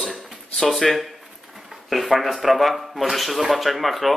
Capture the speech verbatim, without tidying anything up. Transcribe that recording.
Sosy, też fajna sprawa. Może jeszcze zobaczę jak makro.